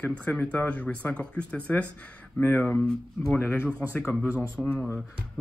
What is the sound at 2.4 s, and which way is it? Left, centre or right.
Speech, left.